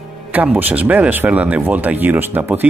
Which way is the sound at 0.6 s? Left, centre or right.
Right.